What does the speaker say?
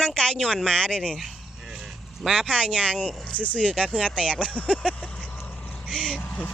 ลังกายย้อนหมาเด้นี่ หมาพายางซื่อๆ ก็เหงื่อแตกแล้ว